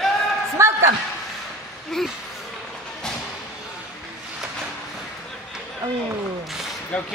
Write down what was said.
Smoke 'em! Oh. Go.